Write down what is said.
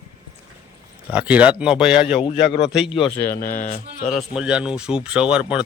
આખી રાતનો ભાઈ આજે ઉજાગરો થઈ ગયો છે અને સરસ મજાનું શુભ સવાર પણ.